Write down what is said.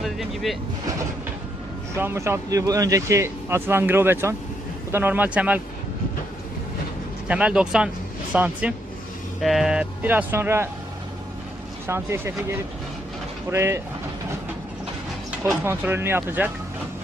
Dediğim gibi şu an boşaltılıyor. Bu önceki atılan grobeton. Bu da normal temel 90 santim. Biraz sonra şantiye şefi gelip burayı kod kontrolünü yapacak.